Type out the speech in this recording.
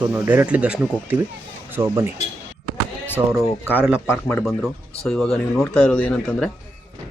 So ನಾವು directly ದರ್ಶನಕ್ಕೆ ಹೋಗ್ತೀವಿ. ಸೊ ಬನ್ನಿ. ಸೊ ಅವರು ಕಾರೆಲ್ಲ ಪಾರ್ಕ್ ಮಾಡಿ ಬಂದರು. ಸೊ ಇವಾಗ ನೀವು ನೋಡ್ತಾ ಇರೋದು ಏನಂತಂದರೆ.